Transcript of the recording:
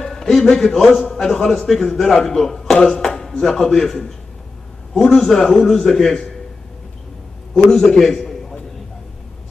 He make it oath and خلاص take the درع and go. خلاص the قضية finished. Who lose the case? Who lose the case?